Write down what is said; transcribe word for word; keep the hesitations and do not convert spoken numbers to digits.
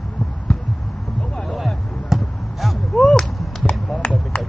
Đúng rồi, đúng rồi.